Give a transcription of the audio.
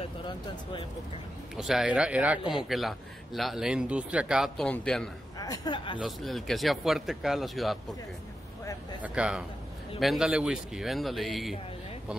De Toronto en su época. O sea, era como que la industria acá torontiana. El que hacía fuerte acá la ciudad, porque acá, véndale whisky, véndale y pues.